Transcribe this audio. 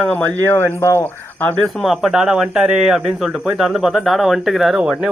மல்லியும் வெண்பாவும் அப்படியே சும்மா அப்பா டாடா வந்துட்டாரே அப்படின்னு சொல்லிட்டு போய் திறந்து பார்த்தா டாடா வந்துட்டுக்கிறாரு. உடனே.